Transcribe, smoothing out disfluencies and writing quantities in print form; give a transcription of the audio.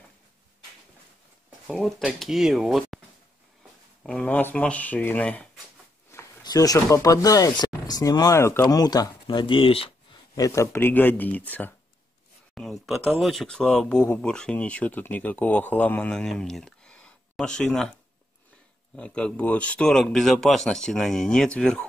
Вот такие вот у нас машины. Все, что попадается, снимаю кому-то, надеюсь, это пригодится. Вот потолочек, слава богу, больше ничего тут, никакого хлама на нем нет. Машина, как бы вот шторок безопасности на ней нет вверху.